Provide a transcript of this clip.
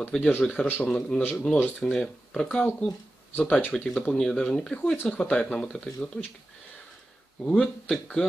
Вот выдерживает хорошо множественные прокалку. Затачивать их дополнительно даже не приходится. Хватает нам вот этой заточки. Вот такая.